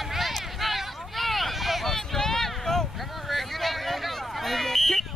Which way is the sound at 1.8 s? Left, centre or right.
Centre.